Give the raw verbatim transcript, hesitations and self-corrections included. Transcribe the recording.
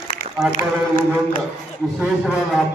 ಹಬ್ಬದೊಳಗೆ ಇದೊಂದು ವಿಶೇಷವಾದ ಹಬ್ಬ.